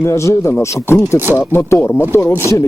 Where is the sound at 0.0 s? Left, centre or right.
Left.